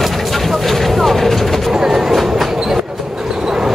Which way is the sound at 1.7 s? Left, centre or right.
Centre.